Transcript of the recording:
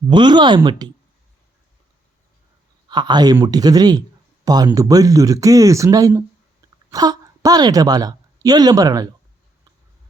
വെറും അയമുട്ടി. അയമുട്ടിക്കെതിരെ പണ്ട് വലിയൊരു കേസുണ്ടായിരുന്നു. പറയട്ടെ ബാല, എല്ലാം പറയണല്ലോ.